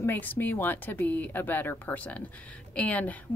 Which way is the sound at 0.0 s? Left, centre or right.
Left.